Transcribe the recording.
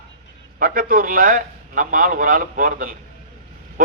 பக்கத்தூர்ல நம்ம ஆள் ஒரு ஆள் போறதில்லை.